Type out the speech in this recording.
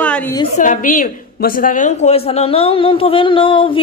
Larissa. Gabi, você tá vendo coisa? Não, não, não tô vendo não, eu vi.